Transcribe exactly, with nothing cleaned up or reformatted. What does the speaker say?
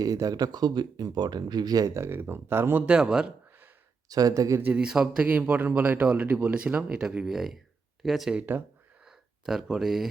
এই দাগটা খুব ইম্পর্টেন্ট, ভিভিআই দাগ একদম। তার মধ্যে আবার ছয়ের দাগের যদি সব থেকে ইম্পর্টেন্ট বলা, এটা অলরেডি বলেছিলাম, এটা ভিভিআই, ঠিক আছে, এটা। তারপরে।